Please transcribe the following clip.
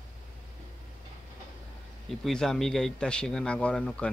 E pros amigos aí que tá chegando agora no canal.